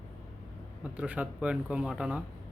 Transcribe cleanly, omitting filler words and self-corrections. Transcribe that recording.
মাত্র 7 পয়েন্ট কম 8 আনা।